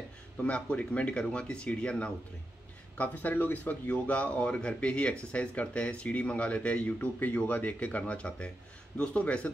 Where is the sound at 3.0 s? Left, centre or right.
Left.